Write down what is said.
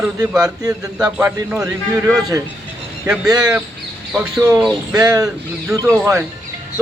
સુધી ભારતીય જનતા પાર્ટીનો રિવ્યૂ રહ્યો છે કે બે પક્ષો, બે જૂથો હોય.